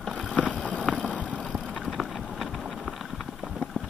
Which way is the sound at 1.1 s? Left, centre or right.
Left.